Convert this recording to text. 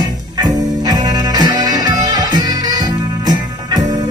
(no speech)